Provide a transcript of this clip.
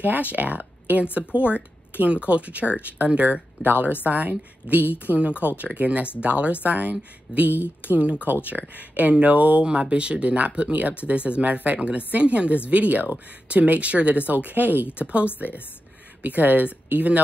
Cash App and support Kingdom Culture Church under $TheKingdomCulture. Again, that's $TheKingdomCulture. And no, my bishop did not put me up to this. As a matter of fact, I'm going to send him this video to make sure that it's okay to post this, because even though